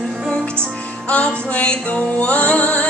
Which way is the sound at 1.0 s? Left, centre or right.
Left.